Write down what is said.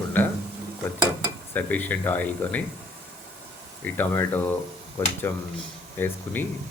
కొంచెం సఫిషియంట్ ఆయిల్తోని ఈ టొమాటో కొంచెం వేసుకుని.